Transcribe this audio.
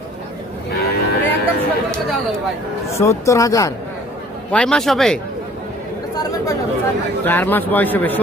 একদম 70 দেওয়া যাবে ভাই। 70,000। কয় মাস হবে? 4 মাস বয়স হবে। 4 মাস বয়স হবে।